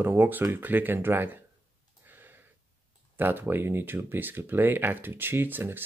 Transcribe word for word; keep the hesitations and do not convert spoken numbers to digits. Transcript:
Gonna work, so you click and drag. That way you need to basically play active cheats and et cetera.